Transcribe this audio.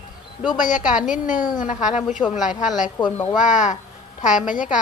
ดูบรรยากาศนิดนึงนะคะท่านผู้ชมหลายท่านหลายคนบอกว่าถ่ายบรรยากาศ